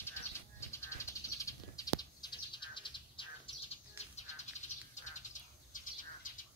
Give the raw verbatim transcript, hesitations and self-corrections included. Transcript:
(no speech)